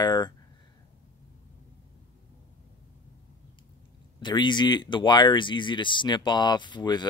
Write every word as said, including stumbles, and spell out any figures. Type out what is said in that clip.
They're easy. The wire is easy to snip off with